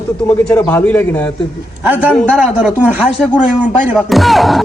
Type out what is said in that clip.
তো তোমাকে ছাড়া ভালোই লাগে না তো। আরে দাঁড়াও দাঁড়াও, তোমার হাইসা করে বাইরে বাকি।